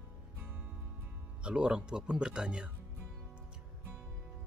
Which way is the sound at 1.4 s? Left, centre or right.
Centre.